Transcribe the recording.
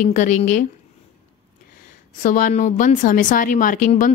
करेंगे। 9.25 बंद, हमें सारी मार्किंग बंद।